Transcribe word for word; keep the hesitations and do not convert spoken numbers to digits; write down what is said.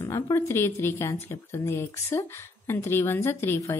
అప్పుడు three three cancel అయిపోతుంది, x and three one three five.